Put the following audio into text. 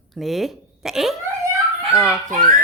นี่จะเอ๊ะโอเค